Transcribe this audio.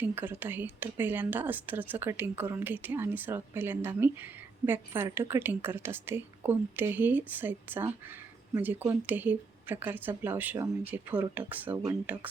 करत आहे. तर पहिल्यांदा अस्तरचं कटिंग करून घेते आणि सर्वात पहिल्यांदा मी back part cutting करत असते. कोणत्याही साईजचा म्हणजे कोणत्याही प्रकारचा ब्लाऊज शिवा, म्हणजे 4 टक्स, 1 टक्स.